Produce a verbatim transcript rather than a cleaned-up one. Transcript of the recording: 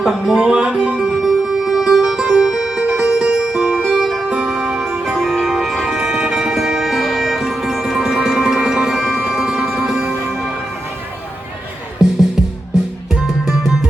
ต้องมวน